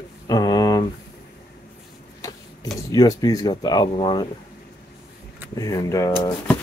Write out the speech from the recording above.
USB's got the album on it, and.